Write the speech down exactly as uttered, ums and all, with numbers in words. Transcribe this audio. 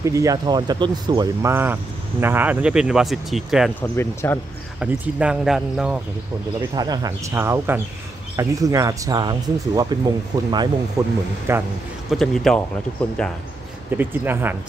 ปรีดียาธรจะต้นสวยมากนะฮะอันนั้นจะเป็นวาสิทธิแกรนด์คอนเวนชั่นอันนี้ที่นั่งด้านนอกนะทุกคนเดี๋ยวเราไปทานอาหารเช้ากัน อันนี้คืองาช้างซึ่งถือว่าเป็นมงคลไม้มงคลเหมือนกัน ก็จะมีดอกนะทุกคนจ้ะจะไปกินอาหาร